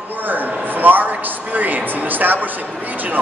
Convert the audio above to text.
Learn from our experience in establishing regional